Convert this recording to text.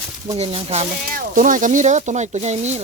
บ่เห็นหยังถาม ตัวน้อยก็มีเด้อ ตัวน้อยตัวใหญ่มี